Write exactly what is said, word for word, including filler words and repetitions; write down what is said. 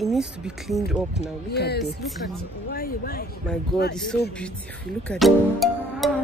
It needs to be cleaned up now. Look at yes, look at why, why? My God, it's so beautiful. Look at it.